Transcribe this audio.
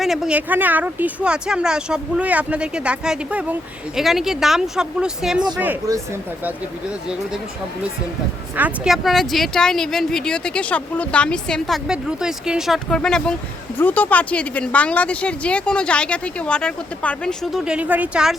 এবং এখানে আরও টিস্যু আছে, আমরা সবগুলোই আপনাদেরকে দেখায় দিব। এবং এখানে কি দাম সবগুলো সেম হবে? সবগুলোই সেম থাকবে। আজকে ভিডিওতে যেগুলো দেখবেন সবগুলোই সেম থাকবে। আজকে আপনারা যেটাই নেবেন ভিডিও থেকে সবগুলো দামই সেম থাকবে। দ্রুত স্ক্রিনশট করবেন এবং দ্রুত পাঠিয়ে দিবেন। বাংলাদেশের যে কোনো জায়গা থেকে অর্ডার করতে পারবেন, শুধু ডেলিভারি চার্জ।